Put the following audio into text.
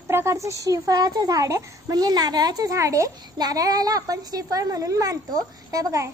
प्रकारचं श्रीफळाचं झाड आहे, म्हणजे नारळाचं झाड आहे. नारळाला आपण श्रीफळ म्हणून मानतो. हे बघा.